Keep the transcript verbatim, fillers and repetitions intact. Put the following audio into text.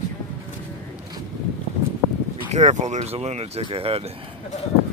Be careful, there's a lunatic ahead.